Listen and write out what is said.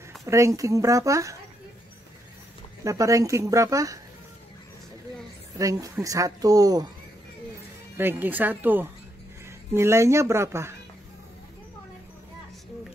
Ranking berapa? Dapat ranking berapa? 11. Ranking 1. Ranking 1. Nilainya berapa?